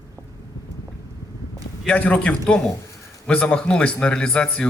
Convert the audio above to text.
5 років тому ми замахнулись на реалізацію.